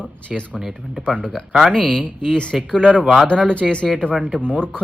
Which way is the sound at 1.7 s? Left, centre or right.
Centre.